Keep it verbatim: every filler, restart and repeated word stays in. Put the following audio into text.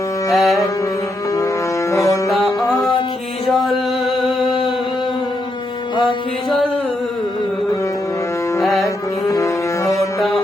একটি ফোঁটা আঁখি জল, আঁখি জল, একটি ফোঁটা।